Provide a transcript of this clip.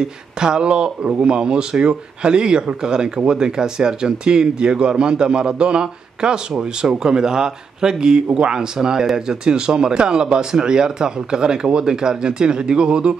Taallo lagu maamuusayo haliigii xulka qaranka wadankaasi Argentine, Diego Armando Maradona, kaasoo isagu ka mid ahaa raggii ugu caansanaa ee Argentine soo maray. Intaan la baasin ciyaarta, xulka qaranka wadanka Argentine xidigahoodu.